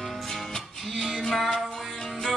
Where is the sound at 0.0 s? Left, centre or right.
Centre.